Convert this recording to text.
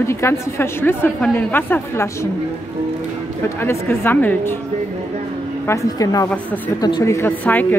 Die ganzen Verschlüsse von den Wasserflaschen wird alles gesammelt. Ich weiß nicht genau, was das wird, natürlich recycelt.